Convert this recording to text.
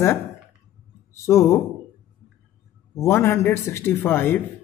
So 165।